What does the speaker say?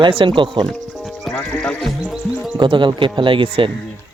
ফেলাইছেন কখন? গতকালকে ফেলাই গেছেন।